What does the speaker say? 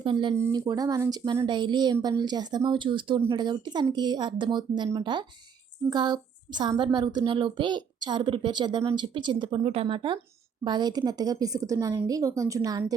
పనులన్నీ కూడా మనం డైలీ ఏం పనులు చేస్తామో అవి చూస్తూ ఉంటున్నాడు కాబట్టి తనకి అర్థమవుతుంది అనమాట. ఇంకా సాంబార్ మరుగుతున్న లోపే చారు ప్రిపేర్ చేద్దామని చెప్పి చింతపండు టమాటా బాగా అయితే మెత్తగా పిసుకుతున్నానండి. కొంచెం నానితే.